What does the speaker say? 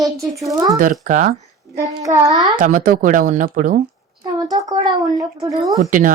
Dorcas తమతో కూడా ఉన్నప్పుడు పుట్టిన.